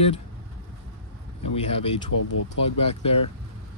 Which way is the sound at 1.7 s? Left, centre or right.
Centre.